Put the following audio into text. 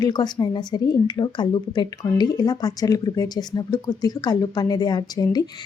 కోసమైనా సరే ఇంట్లో కల్లుప్పు పెట్టుకోండి. ఇలా పచ్చళ్ళు ప్రిపేర్ చేసినప్పుడు కొద్దిగా కల్లుప్పు అనేది యాడ్ చేయండి.